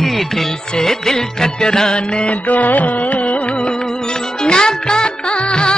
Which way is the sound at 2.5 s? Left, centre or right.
Left.